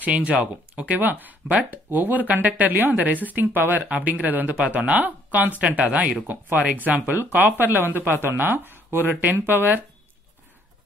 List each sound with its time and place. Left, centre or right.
0.0 s speech: right
9.1 s speech: right